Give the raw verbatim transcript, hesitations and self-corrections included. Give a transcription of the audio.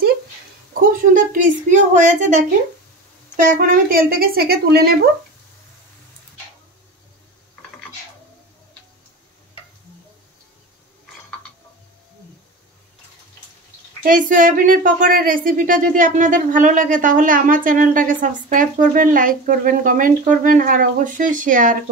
খুব সুন্দর ক্রিস্পিও হয়েছে দেখেন। তো এখন আমি তেল থেকে সেকে তুলে নেব। এই সয়াবিনের পকোড়ার রেসিপিটা যদি আপনাদের ভালো লাগে তাহলে আমার চ্যানেলটাকে সাবস্ক্রাইব করবেন, লাইক করবেন, কমেন্ট করবেন আর অবশ্যই শেয়ার।